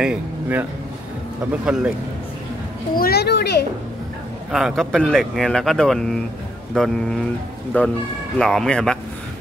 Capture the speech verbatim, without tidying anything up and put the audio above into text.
เนี่ย เขาเป็นคนเหล็ก โอ้แล้วดูดิ อ่าก็เป็นเหล็กไงแล้วก็โดนโดน โดนหลอมไงเห็นปะ